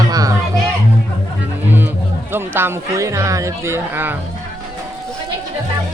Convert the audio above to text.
ส้มตำคุยนะ FC.